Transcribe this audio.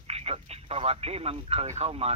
ประวัติที่มันเคยเข้ามา